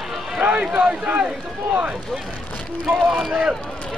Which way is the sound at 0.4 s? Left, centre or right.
Right.